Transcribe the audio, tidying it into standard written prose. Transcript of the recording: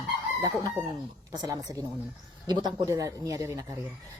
Dako na kong pasalamat sa Ginoo, no. Gibutang ko dira niya diri na career.